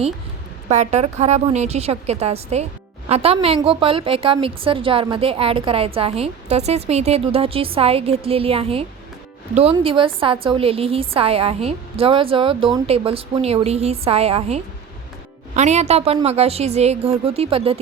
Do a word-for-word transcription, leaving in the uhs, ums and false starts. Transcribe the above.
Batter खराब होण्याची शक्यता असते. आता मँगो पल्प एका मिक्सर जारमध्ये ॲड करायचा आहे. तसेच मी इथे दुधाची साय घेतलेली आहे. दोन दिवस साचवलेली ही साय आहे. जवळजवळ दोन टेबलस्पून एवढी ही साय आहे. आणि आता आपण मगाशी जे घरगुती पद्धती.